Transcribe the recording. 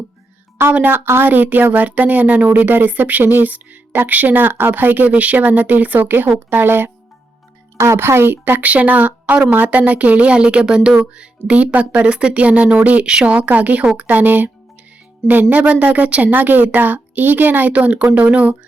ಅವನ ಆ ರೀತಿಯ ವರ್ತನೆಯನ್ನ ನೋಡಿದ ರಿಸೆಪ್ಷನಿಸ್ಟ್ ತಕ್ಷಣ ಅಭಯ್ಗೆ ವಿಷಯವನ್ನ ತಿಳಿಸೋಕೆ ಹೋಗ್ತಾಳೆ. ಅಭಯ್ ತಕ್ಷಣ ಅವ್ರ ಮಾತನ್ನ ಕೇಳಿ ಅಲ್ಲಿಗೆ ಬಂದು ದೀಪಕ್ ಪರಿಸ್ಥಿತಿಯನ್ನ ನೋಡಿ ಶಾಕ್ ಆಗಿ ಹೋಗ್ತಾನೆ. ನಿನ್ನೆ ಬಂದಾಗ ಚೆನ್ನಾಗೇ ಇದ್ದ, ಈಗೇನಾಯ್ತು ಅಂದ್ಕೊಂಡವನು.